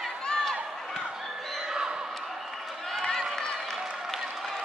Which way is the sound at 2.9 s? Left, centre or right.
Centre.